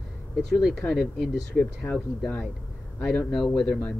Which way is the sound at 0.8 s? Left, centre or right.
Centre.